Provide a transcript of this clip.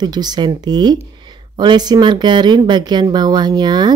7 cm. Olesi margarin bagian bawahnya,